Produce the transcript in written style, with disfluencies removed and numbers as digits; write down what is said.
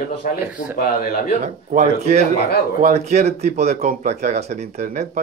No sale es culpa del avión. Cualquier tipo de compra que hagas en internet.